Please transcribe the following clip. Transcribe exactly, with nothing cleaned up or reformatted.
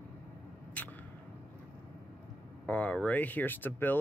All right, here's stability.